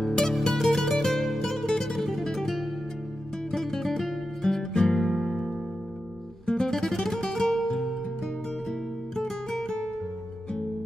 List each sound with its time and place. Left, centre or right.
0.0 s music: centre
3.5 s music: centre
6.4 s guitar: left
6.7 s music: centre
9.1 s music: centre